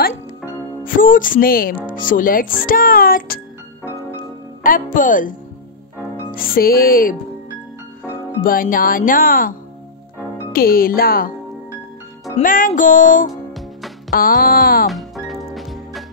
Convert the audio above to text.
Fruits name. So let's start. Apple, seb, banana, kela, mango, aam.